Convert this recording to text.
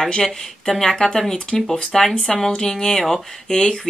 Že tam nějaká ta vnitřní povstání samozřejmě, jo, je jich.